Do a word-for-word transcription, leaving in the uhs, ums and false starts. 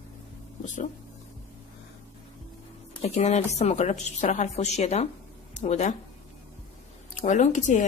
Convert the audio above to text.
بصوا، لكن أنا لسه ما جربتش بصراحة الفوشيا ده وده، وألوان كتير.